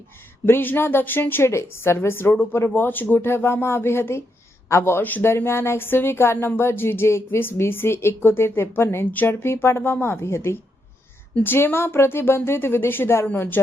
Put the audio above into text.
બ્રિજના દક્ષિણ છેડે service road ઉપર વોચ ગોઠવવામાં આવી હતી. આ વોચ દરમિયાન XUV car number GJ 21 BC 7153ને ઝડપી પાડવામાં આવી હતી, જેમાં પ્રતિબંધિત વિદેશી દારૂનો.